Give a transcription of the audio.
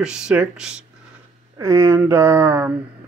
6, and